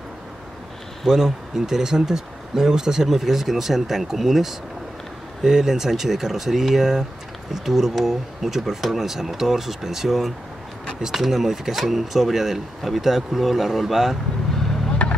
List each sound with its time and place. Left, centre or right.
1.0 s speech: centre
14.9 s vehicle: left